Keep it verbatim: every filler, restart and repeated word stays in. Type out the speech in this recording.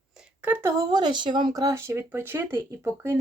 Карта говорить, що вам краще відпочити і покинути.